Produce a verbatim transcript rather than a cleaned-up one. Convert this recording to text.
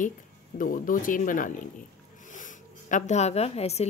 एक दो, दो चेन बना लेंगे। अब धागा ऐसे।